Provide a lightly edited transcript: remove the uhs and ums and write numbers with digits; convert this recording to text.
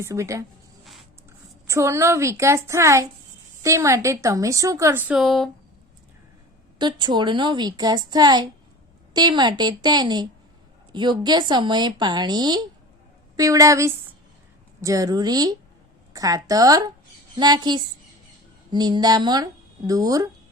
બેટા, છોડનો વિકાસ થાય તે માટે તમે શું કરશો? તો છોડનો વિકાસ થાય તે માટે તેને યોગ્ય સમયે પાણી પીવડાવીશ, જરૂરી ખાતર નાખીશ, નિંદામણ દૂર.